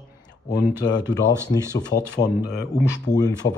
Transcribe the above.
Und du darfst nicht sofort von Umspulen,